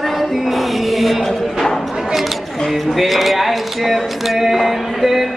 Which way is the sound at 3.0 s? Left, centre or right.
Centre.